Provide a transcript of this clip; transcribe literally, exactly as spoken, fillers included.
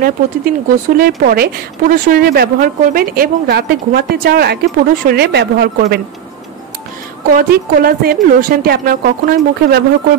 প্রতিদিন গোসলের পরে পুরো শরীরে ব্যবহার করবেন এবং রাতে ঘুমাতে যাওয়ার আগে পুরো শরীরে ব্যবহার করবেন। কজিক কোলাজেন লোশনটি আপনারা কখনোই মুখে ব্যবহার করবেন।